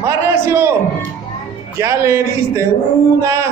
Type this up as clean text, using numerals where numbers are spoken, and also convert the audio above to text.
¡Más recio! Ya le diste una.